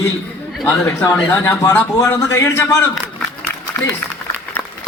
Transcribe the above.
അത് വ്യക്തമാണ്. ഇതാ ഞാൻ പാടാൻ പോവാണെന്ന് കൈയടിച്ചാ പാടും, പ്ലീസ്.